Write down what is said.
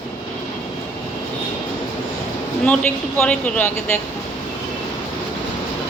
Note একটু পরে করো, আগে দেখো।